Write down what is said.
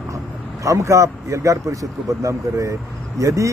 खामखा एल्गार परिषद को बदनाम कर रहे हैं। यदि